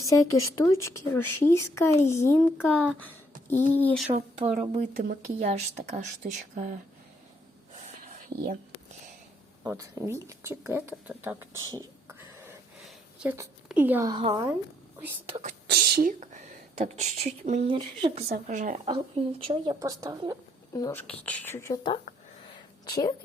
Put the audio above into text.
Всякі штучки, розчіска, резинка і щоб поробити макіяж, така штучка є. От вільчик, это то так чик. Я тут лягаю, ось так чик. Так, чуть-чуть мені рижик заважає, але нічого, я поставлю ножки чуть-чуть отак. Чик.